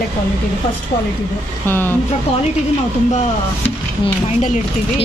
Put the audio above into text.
Quality ಇದು, first ಕ್ವಾಲಿಟಿದು. ಒಂಥರ ಕ್ವಾಲಿಟಿದು ನಾವು ತುಂಬ ಮೈಂಡಲ್ಲಿ ಇಡ್ತೀವಿ.